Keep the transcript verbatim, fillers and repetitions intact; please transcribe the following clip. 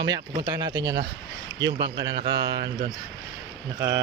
Mamaya pupuntahan natin yan ah. Yung bangka na naka ano doon, naka.